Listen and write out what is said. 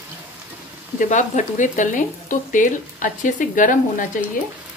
जब आप भटूरे तलें तो तेल अच्छे से गर्म होना चाहिए।